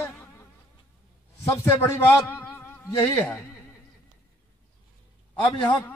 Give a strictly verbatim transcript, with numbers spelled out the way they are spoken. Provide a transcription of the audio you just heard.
सबसे बड़ी बात यही है। अब यहाँ।